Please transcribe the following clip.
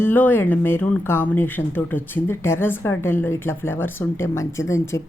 Yellow and maroon combination తోటి వచ్చింది. Terrace గార్డెన్లో ఇట్లా ఫ్లవర్స్ ఉంటే మంచిదని చెప్పి.